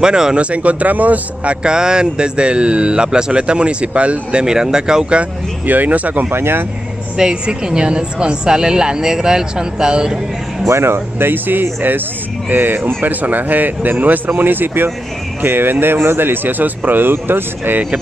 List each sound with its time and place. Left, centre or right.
0.0 s speech: centre; by 1.6 s right
1.6 s speech: centre
5.7 s speech: right
6.3 s speech: right
7.2 s speech: centre
10.8 s speech: right
13.1 s speech: right